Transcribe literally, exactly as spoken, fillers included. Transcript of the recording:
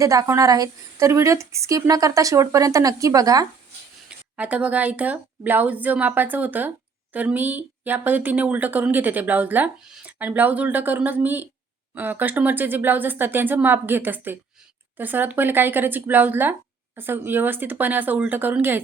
दाखवणार आहेत. तर व्हिडिओ स्किप न करता शेवटपर्यंत नक्की बघा. आता बघा, इथं ब्लाऊज मापाचं होतं, तर मी या पद्धतीने उलटं करून घेते ते ब्लाऊजला. आणि ब्लाऊज उलटं करूनच मी कस्टमरचे जे ब्लाऊज असतात त्यांचं माप घेत असते. तर सर्वात पहिले काय करायची, ब्लाऊजला असं व्यवस्थितपणे असं उलटं करून घ्यायचं.